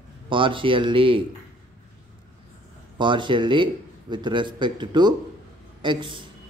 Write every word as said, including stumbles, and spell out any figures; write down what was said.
Partially partially with respect to x.